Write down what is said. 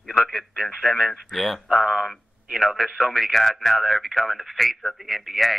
You look at Ben Simmons. Yeah. You know, there's so many guys now that are becoming the face of the NBA.